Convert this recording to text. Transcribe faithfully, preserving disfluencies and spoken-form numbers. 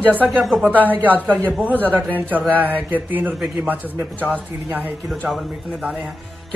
जैसा कि आपको पता है कि आजकल ये बहुत ज्यादा ट्रेंड चल रहा है कि तीन रुपए की माचिस में पचास तीलियां हैं, एक किलो चावल में इतने दाने हैं।